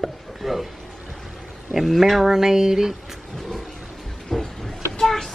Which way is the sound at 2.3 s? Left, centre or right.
Centre.